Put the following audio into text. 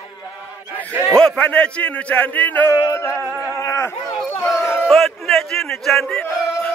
O, pane chinhu chandinoda. O, tine chinhu chandinoda.